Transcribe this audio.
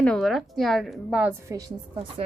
Genel olarak diğer bazı fashionistaslar.